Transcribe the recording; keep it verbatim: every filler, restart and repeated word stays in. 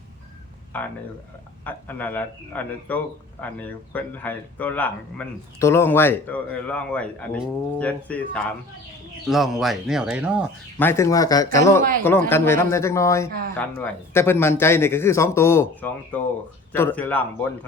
อันนี้อันนั้นละอันนี้โต๊ะอันนี้เพิ่นให้โต๊ะล่างมัน ตัวร่องไว้ โต๊ะเออล่างไว้ อันนี้ โอ้ เจ็ดสี่สาม ร่องไว้แนวใดเนาะหมายถึงว่าก็ก็ล่องก็ล่องกันไว้นำแหน่จักหน่อย ค่ะ กันไว้ แต่เพิ่นมั่นใจนี่ก็คือสองตัว สองโตวจักสิล่างบน